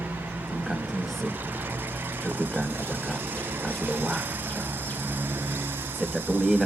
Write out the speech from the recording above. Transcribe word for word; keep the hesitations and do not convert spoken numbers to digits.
สำคัญที่สุด ก็คือการเอาประกาศพระสุรวาทนะครับ เสร็จจากตรงนี้นะ